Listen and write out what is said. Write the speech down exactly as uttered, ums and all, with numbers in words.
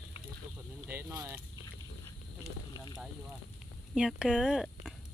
Nhà cơ.